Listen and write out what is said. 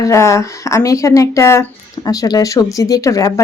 আর আমি এখানে একটা আসলে সবজি দিয়ে একটা র‍্যাপ।